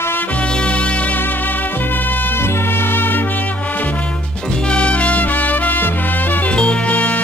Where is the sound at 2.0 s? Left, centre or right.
Left.